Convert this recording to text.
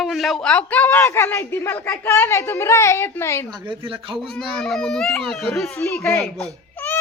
लावू. अहो, का ओळखा नाही ती? मला काय कळ नाही, तुम्ही राहा येत नाही. अगं, तिला खाऊच नाही आणला म्हणून ती ओळखा. रुसली काय? बघ, बघ.